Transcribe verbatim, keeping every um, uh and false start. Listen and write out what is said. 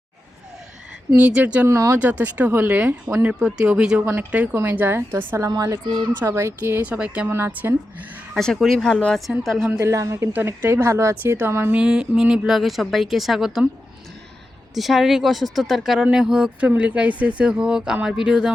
নিজের জন্য যথেষ্ট হলে অন্যের প্রতি অভিযোগ অনেকটাই কমে যায়। তো আসসালামু আলাইকুম সবাইকে, সবাই কেমন আছেন? আশা করি ভালো আছেন। তো আলহামদুলিল্লাহ আমি কিন্তু অনেকটাই ভালো আছি। তো আমার মিনি ব্লগে সবাইকে স্বাগতম। তো শারীরিক অসুস্থতার কারণে হোক, ফ্যামিলি ক্রাইসিসে হোক, আমার ভিডিও।